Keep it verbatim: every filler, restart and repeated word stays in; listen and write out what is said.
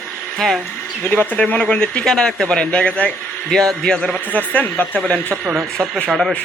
হ্যাঁ, যদি বাচ্চাটা মনে করেন যে টিকা না রাখতে পারেন, দেখা গেছে দুই হাজার বাচ্চা ছাড়ছেন, বাচ্চা বলেন সতেরো সতেরোশো আঠারোশো।